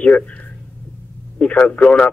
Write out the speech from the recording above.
You have grown up.